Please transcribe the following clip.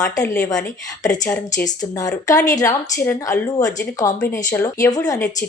మాటలు లేవని ప్రచారం చేస్తున్నారు. కానీ రామ్ చరణ్, అల్లు అర్జున్ కాంబినేషన్ లో ఎవడు అనే